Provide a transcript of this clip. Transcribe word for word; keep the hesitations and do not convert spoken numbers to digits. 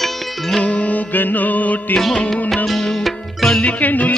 మూగనోటి మౌనము పలికెను.